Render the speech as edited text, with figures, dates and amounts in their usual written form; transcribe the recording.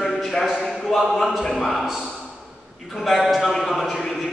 Chastity, go out and run 10 miles. You come back and tell me how much you're going to think.